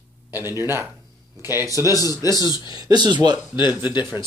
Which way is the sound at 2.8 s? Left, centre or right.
Right.